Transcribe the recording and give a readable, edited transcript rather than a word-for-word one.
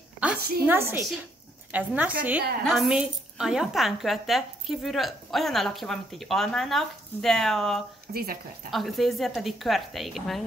Nasi! Nasi! Ez nasi, ami a japán körte, kívülről olyan alakja van, mint egy almának, de az íze körte. Az íze pedig körte, igen.